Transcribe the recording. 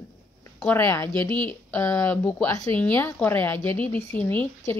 Korea. Jadi buku aslinya Korea. Jadi di sini.